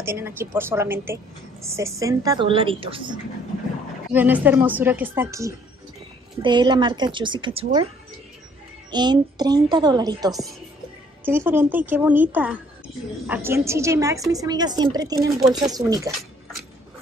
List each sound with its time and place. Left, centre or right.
0.0 s a woman's voice: centre
4.1 s a woman's voice: centre
8.9 s a woman's voice: centre